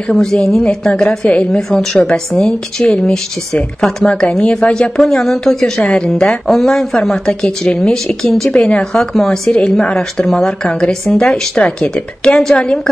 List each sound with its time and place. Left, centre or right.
0.1 s a woman's voice: centre
5.0 s a woman's voice: centre
8.5 s a woman's voice: centre